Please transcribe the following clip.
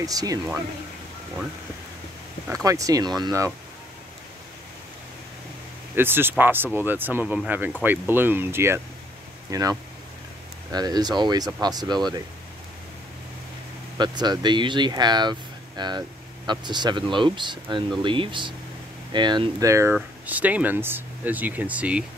Seeing one. Not quite seeing one though. It's just possible that some of them haven't quite bloomed yet, you know? That is always a possibility. But they usually have up to 7 lobes in the leaves, and their stamens, as you can see,